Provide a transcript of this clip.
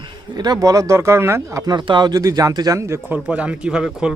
এটা বলার দরকার নয়, আপনার তাও যদি জানতে চান যে খোল পচ আমি কীভাবে খোল।